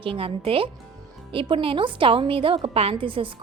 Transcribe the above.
అంతే. ఇప్పుడు నేను స్టవ్ మీద ఒక ప్యాన్ తీసేసుకున్నాను.